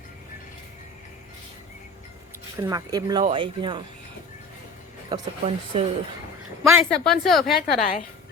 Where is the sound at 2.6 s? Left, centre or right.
Centre.